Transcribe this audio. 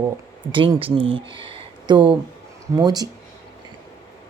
Drink নিয়ে। তো।